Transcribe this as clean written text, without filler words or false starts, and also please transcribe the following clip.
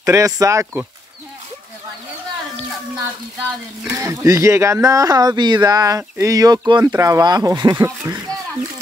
Tres sacos. Va a llegar Navidad de nuevo. Y llega Navidad y yo con trabajo.